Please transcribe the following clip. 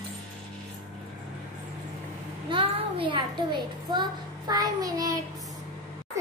Now we have to wait for 5 minutes.